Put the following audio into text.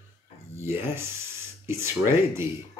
Yes, it's ready.